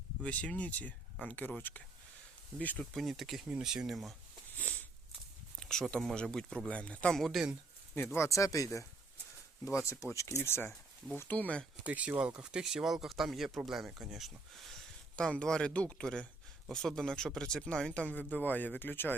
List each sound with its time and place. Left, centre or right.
0.2 s speech: left
2.9 s speech: centre
4.5 s a sound: left
5.5 s a sound: centre
6.1 s speech: centre
7.1 s speech: centre
7.9 s speech: left
8.3 s speech: left
11.3 s speech: left
11.9 s speech: right; by 14.8 s centre
15.1 s speech: centre
16.6 s speech: centre
18.1 s speech: left